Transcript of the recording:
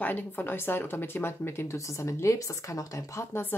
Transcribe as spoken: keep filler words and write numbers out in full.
Bei einigen von euch sein oder mit jemandem, mit dem du zusammen lebst. Das kann auch dein Partner sein.